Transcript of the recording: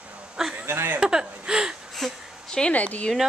No. Okay, then I have no idea. Shayna, do you know?